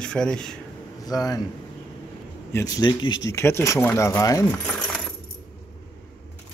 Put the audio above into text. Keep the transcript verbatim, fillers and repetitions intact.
Fertig sein. Jetzt lege ich die Kette schon mal da rein.